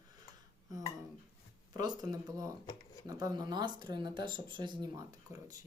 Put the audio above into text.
Просто не було, напевно, настрою на те, щоб щось знімати. Коротше.